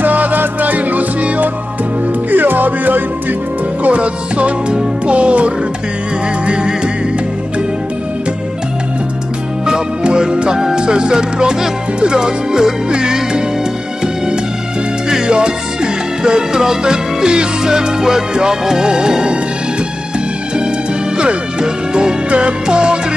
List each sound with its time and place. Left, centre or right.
0.0 s music: right
2.3 s music: right
3.8 s music: right
9.7 s speech: centre
15.0 s music: centre
21.2 s speech: right